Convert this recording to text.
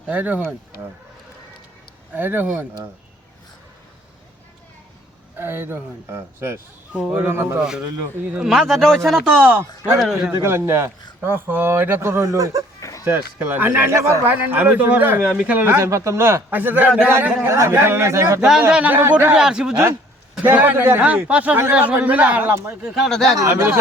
এই দেখুন, এই দেখুন, এই দেখুন। হ্যাঁ, শেষ। হইলো না তো। মাথাটা হচ্ছে না তো। খেলেন না। ওহো, এটা তো রইল। শেষ খেলা। আন্না আন্না ভাই, আমি তো পারবো, আমি খেলা লইছি, আমি পারতাম না। আচ্ছা, দেন, দেন, আমি খেলা লইছি, আমি পারতাম দেন দেন, আমি বোর্ডে আসছি বুঝছেন? হ্যাঁ, 500 টাকা মিলে হারলাম খেলাটা দেন। আমি তো।